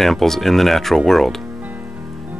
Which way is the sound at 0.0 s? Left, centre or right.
Centre.